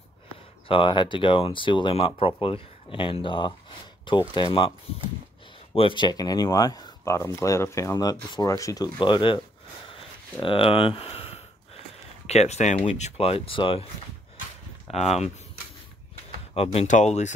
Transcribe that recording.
So I had to go and seal them up properly and torque them up. Worth checking anyway, but I'm glad I found that before I actually took the boat out. Capstan winch plate, so I've been told this